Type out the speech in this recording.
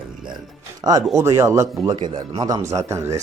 Derdi. Abi odayı allak bullak ederdim. Adam zaten.